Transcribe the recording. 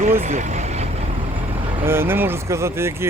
Підрозділ. Не можу сказати, який.